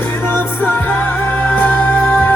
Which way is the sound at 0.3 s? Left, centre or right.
Left.